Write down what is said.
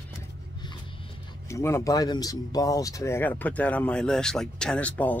I'm going to buy them some balls today. I got to put that on my list, like tennis balls.